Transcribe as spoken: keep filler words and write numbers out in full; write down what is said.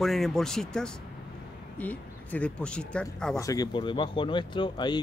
Ponen en bolsitas y se depositan abajo. O sea que por debajo nuestro ahí.